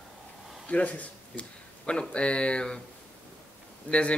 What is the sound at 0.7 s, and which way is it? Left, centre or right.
Speech, left.